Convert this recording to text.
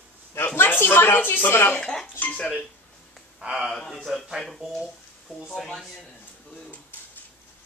Lexi, No, flip it up, why would you say flip it up. it? She said it. It's a type of bowl. Pool things. Paul Bunyan and the blue.